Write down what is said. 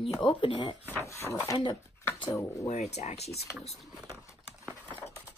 When you open it, it will end up to where it's actually supposed to be.